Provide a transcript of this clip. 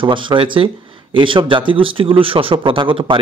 বসবাস রয়েছে। এইসব জাতিগোষ্ঠীগুলো স্ব স্ব প্রথাগত।